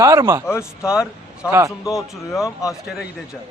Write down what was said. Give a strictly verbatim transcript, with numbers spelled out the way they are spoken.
Tar mı? Öztar, Samsun'da oturuyorum. Askere gideceğim.